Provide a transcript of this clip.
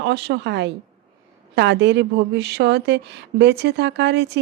অসহায়। তাদের ভবিষ্যৎ বেঁচে থাকার।